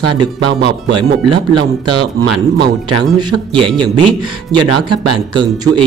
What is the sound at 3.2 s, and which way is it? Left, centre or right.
Speech, centre.